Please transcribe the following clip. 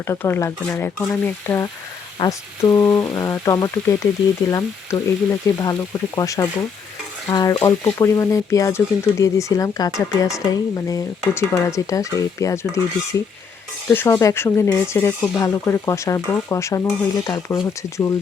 তো আর লাগবে না। আর এখন আমি একটা আস্ত টমেটো কেটে দিয়ে দিলাম। তো এগুলাকে ভালো করে কষাবো। আর অল্প পরিমাণে পেঁয়াজও কিন্তু দিয়ে দিছিলাম, কাঁচা পেঁয়াজটাই মানে কুচি করা যেটা, সেই পেঁয়াজও দিয়ে দিছি। তো সব একসঙ্গে নেড়েচেড়ে খুব ভালো করে কষাবো। কষানো হইলে তারপরে হচ্ছে ঝোল।